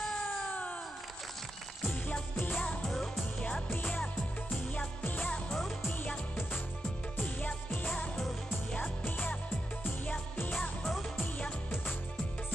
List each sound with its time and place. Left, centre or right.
2.4 s music: left
3.8 s music: left
5.5 s music: centre
7.2 s music of asia: left
9.0 s music: left
10.8 s music: centre